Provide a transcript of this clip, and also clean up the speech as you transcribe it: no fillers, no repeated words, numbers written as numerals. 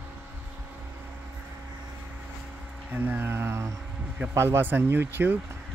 And if you follow us on YouTube,